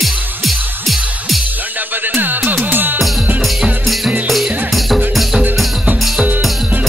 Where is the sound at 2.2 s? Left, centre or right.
Right.